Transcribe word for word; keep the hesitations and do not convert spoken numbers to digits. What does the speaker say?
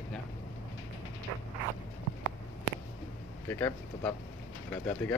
Ya. Oke Cap, tetap berhati-hati Cap.